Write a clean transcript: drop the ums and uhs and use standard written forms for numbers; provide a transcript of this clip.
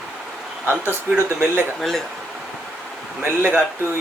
అంత స్పీడ్ వద్దు, మెల్లగా. మెల్లగా. మెల్లగా అటు.